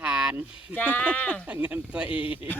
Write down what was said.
าน จ้า เงินตัวเอง